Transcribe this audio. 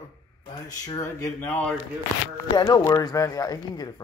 Sure, I get it now. I get it from her. Yeah, no worries, man. Yeah, you can get it from.